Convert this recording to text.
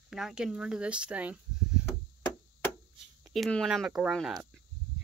I'm not getting rid of this thing. Even when I'm a grown-up.